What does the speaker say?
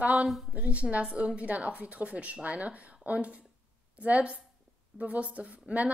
Frauen riechen das irgendwie dann auch wie Trüffelschweine. Und selbstbewusste Männer.